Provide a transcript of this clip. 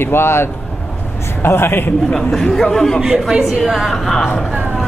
คิดว่า อะไร ก็แบบไม่ค่อยเชื่อค่ะ